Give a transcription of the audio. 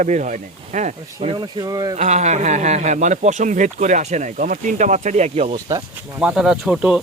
বের হয় নাই। হ্যাঁ, হ্যাঁ হ্যাঁ হ্যাঁ, মানে পশম ভেদ করে আসে নাই। আমার তিনটা বাচ্চারই একই অবস্থা, মাথাটা ছোট।